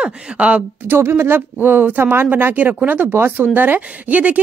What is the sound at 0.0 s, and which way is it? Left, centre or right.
Speech, centre.